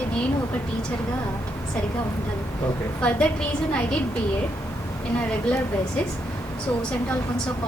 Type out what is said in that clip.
నేను ఒక టీచర్గా సరిగా ఉండాలి. For that reason I did B.Ed in a regular basis. So Saint Alphonsa.